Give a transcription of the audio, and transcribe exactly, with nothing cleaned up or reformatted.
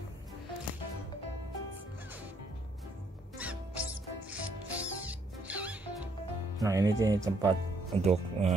Nah, ini tempat untuk